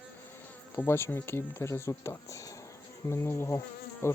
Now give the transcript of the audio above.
Побачимо, який буде результат. Минулого.